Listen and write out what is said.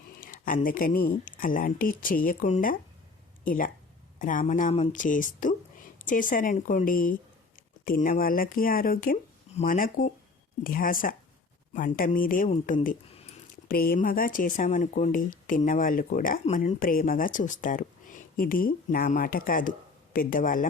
అందుకని అలాంటివి చెయ్యకుండా ఇలా రామనామం చేస్తూ చేశారనుకోండి, తిన్న వాళ్ళకి ఆరోగ్యం, మనకు ధ్యాస వంట మీదే ఉంటుంది. ప్రేమగా చేశామనుకోండి, తిన్నవాళ్ళు కూడా మనల్ని ప్రేమగా చూస్తారు. ఇది నా మాట కాదు, పెద్దవాళ్ళ.